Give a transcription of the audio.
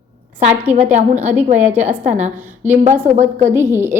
60 किंवा त्याहून अधिक वयाचे असताना लिंबासोबत कधीही.